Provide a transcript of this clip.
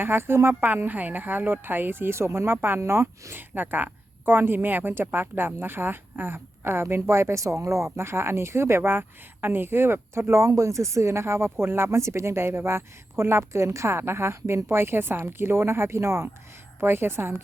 นะคะ คือมาปั่นให้นะคะรถไถสีสมเพิ่นมาปั่นเนาะแล้วก็ก่อนที่แม่เพิ่นจะปักดำนะคะ เบนปล่อยไปสองรอบนะคะ อันนี้คือแบบว่าอันนี้คือแบบทดลองเบิงซื่อๆนะคะ ว่าผลลัพธ์มันสิเป็นจังไดแบบว่าผลลัพธ์เกินคาดนะคะ เบนปล่อยแค่3กิโลนะคะ พี่น้องปล่อยแค่3